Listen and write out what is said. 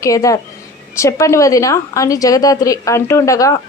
కేదార్. చెప్పండి వదిన అని జగదాత్రి అంటుండగా.